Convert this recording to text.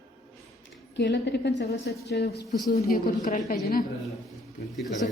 केलं तरी पण सगळं स्वच्छ पुसून हे करून करायला पाहिजे ना. पण ती करायला.